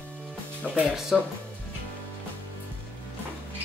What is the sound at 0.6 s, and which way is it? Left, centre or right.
Music, centre.